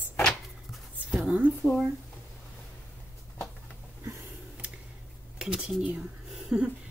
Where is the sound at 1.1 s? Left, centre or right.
Centre.